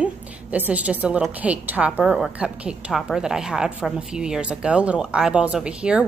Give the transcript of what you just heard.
This is just a little cake topper or cupcake topper that I had from a few years ago. Little eyeballs over here.